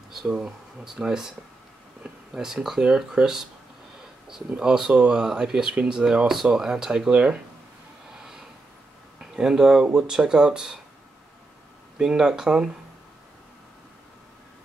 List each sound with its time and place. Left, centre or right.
0.1 s speech: centre
2.3 s speech: centre
4.5 s speech: centre
9.2 s speech: centre
12.0 s speech: centre